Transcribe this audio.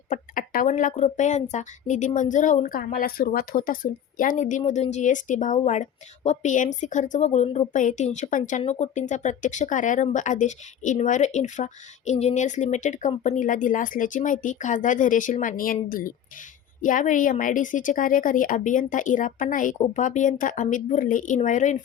58 लाख रुपयांचा निधी मंजूर होऊन कामाला सुरुवात होत असून या निधीमधून जीएसटी भाववाढ व पीएमसी खर्च वगळून रुपये 395 कोटींचा प्रत्यक्ष कार्यारंभ आदेश enviro infra engineers limited कंपनीला दिला असल्याची माहिती खासदार धैर्यशील माने यांनी दिली. यावेळी एमआयडीसीचे कार्यकारी अभियंता इराप्पा नाईक, उपअभियंता अमित बुर्ले, इन्व्हायरो.